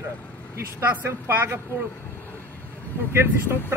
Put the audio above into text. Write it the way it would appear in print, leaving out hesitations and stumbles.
Que está sendo paga porque eles estão